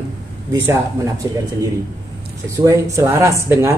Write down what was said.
Bisa menafsirkan sendiri sesuai selaras dengan.